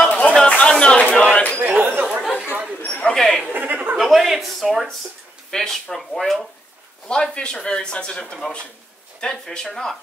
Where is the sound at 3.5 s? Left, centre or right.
Right.